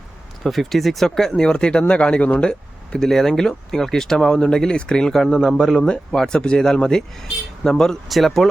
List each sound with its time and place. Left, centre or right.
0.4 s speech: centre